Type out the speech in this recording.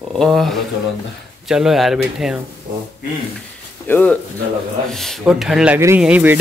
चलो चलो अंदर। चलो यार बैठे हैं हम। ठंडा लग रहा है। वो ठंड लग रही है, यहीं बैठ।